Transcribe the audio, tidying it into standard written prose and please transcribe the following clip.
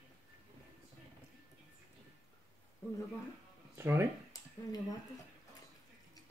Sorry? Water.